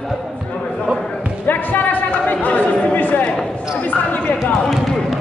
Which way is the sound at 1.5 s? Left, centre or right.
Left.